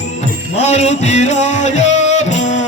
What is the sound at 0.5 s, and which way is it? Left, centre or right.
Music, left.